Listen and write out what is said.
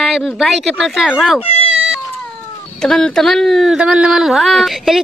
Bike Pulsar, wow. Teman-teman, wow.